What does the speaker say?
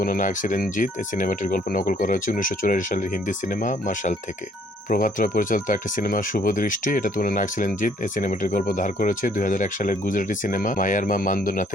ওনার নায়ক ছিলেন জিৎ। এই সিনেমাটির গল্প নকল করা হয়েছে 1984 সালের হিন্দি সিনেমা মার্শাল থেকে। প্রভাত রায় পরিচালিত একটা সিনেমা শুভ দৃষ্টি, এটাতে ওনার নায়ক ছিলেন জিৎ। এই সিনেমাটির গল্প ধার করেছে 2001 সালের গুজরাটি সিনেমা মায়ার মা মান্দোনা।